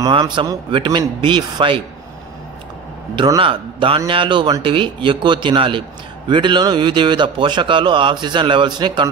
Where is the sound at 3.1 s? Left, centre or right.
Centre.